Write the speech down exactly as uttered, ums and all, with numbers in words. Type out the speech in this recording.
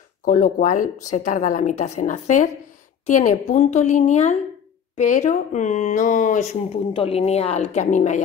con lo cual se tarda la mitad en hacer. Tiene punto lineal, pero no es un punto lineal que a mí me haya